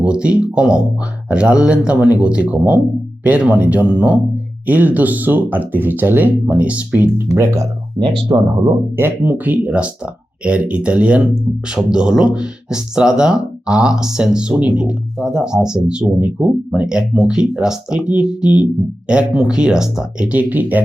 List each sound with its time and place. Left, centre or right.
0.0 s speech: centre
7.3 s speech: right
8.3 s speech: right
9.0 s speech: right